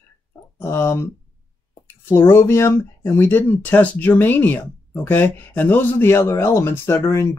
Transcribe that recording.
flerovium, and we didn't test germanium, okay? And those are the other elements that are in